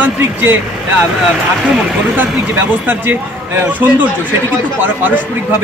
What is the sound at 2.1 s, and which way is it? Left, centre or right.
A man's voice, right.